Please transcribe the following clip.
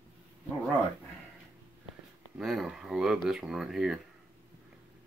All right. Now, I love this one right here.